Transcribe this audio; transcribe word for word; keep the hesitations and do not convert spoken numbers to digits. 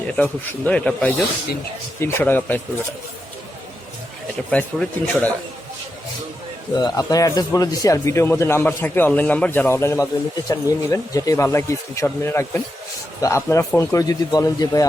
এটাও খুব সুন্দর, এটা প্রাইসও তিনশো টাকা প্রাইস পড়বে। এটা এটা প্রাইস পড়বে তিনশো টাকা। তো আপনার অ্যাড্রেস বলে দিচ্ছি, আর ভিডিওর মধ্যে নাম্বার থাকবে, অনলাইন নাম্বার, যারা অনলাইনের মাধ্যমে নিতে চান নিয়ে নেবেন। যেটাই ভালো লাগে স্ক্রিনশট মেরে রাখবেন। তো আপনারা ফোন করে যদি বলেন যে ভাই।